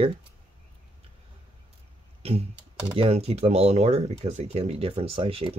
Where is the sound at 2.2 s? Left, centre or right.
Right.